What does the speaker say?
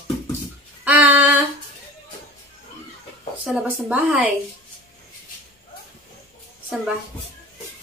Sa labas ng bahay. Saan ba?